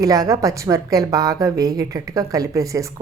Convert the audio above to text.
ఇలాగా పచ్చిమిరపకాయలు బాగా వేగేటట్టుగా కలిపేసేసుకో.